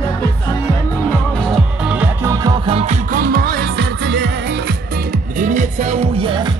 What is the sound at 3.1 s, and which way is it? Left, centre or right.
Music, right.